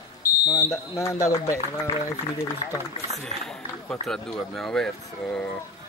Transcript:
Non è andato bene, ma hai finito il risultato. Sì, 4-2 abbiamo perso.